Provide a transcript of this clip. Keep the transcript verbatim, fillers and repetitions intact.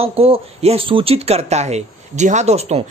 को यह सूचित करता है। जी हाँ दोस्तों।